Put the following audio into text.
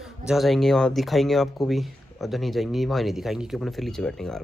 जहाँ जाएंगे वहाँ दिखाएंगे आपको भी, और जहाँ नहीं जाएंगे वहाँ नहीं दिखाएंगे, क्योंकि अपने फिर नीचे बैठेंगे।